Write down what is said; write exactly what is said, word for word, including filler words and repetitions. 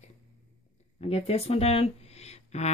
I get this one done.